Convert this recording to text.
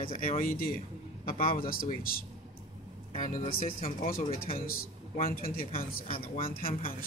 The LED above the switch, and the system also returns 120 pence and 110 pence.